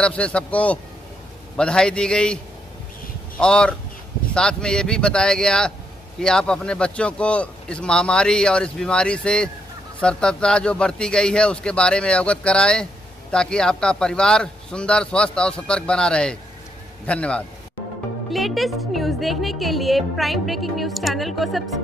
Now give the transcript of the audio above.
तरफ से सबको बधाई दी गई और साथ में ये भी बताया गया कि आप अपने बच्चों को इस महामारी और इस बीमारी से सतर्कता जो बरती गई है उसके बारे में अवगत कराएं ताकि आपका परिवार सुंदर, स्वस्थ और सतर्क बना रहे। धन्यवाद। लेटेस्ट न्यूज़ देखने के लिए prime breaking news channel को सब्सक्राइब।